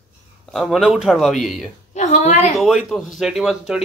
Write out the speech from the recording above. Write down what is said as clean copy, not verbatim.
આ મને ઉઠાડવા આવી જઈએ. એ હવારે તો હોય તો સોસાયટીમાં ચડી.